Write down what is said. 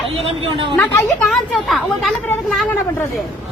நான் கையை காமிச்சா உங்களுக்கு கண்ணு தெரியாதுக்கு நாங்க என்ன பண்றது?